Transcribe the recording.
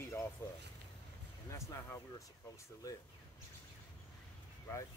Off of. And that's not how we were supposed to live, right?